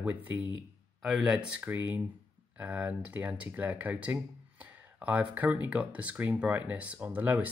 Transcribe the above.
with the OLED screen and the anti-glare coating. I've currently got the screen brightness on the lowest